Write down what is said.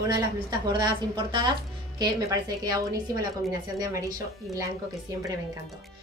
Una de las blusitas bordadas importadas que me parece que queda buenísima la combinación de amarillo y blanco, que siempre me encantó.